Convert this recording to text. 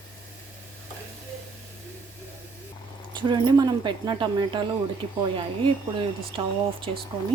చూడండి, మనం పెట్టిన టమాటాలు ఉడికిపోయాయి. ఇప్పుడు ఇది స్టవ్ ఆఫ్ చేసుకొని.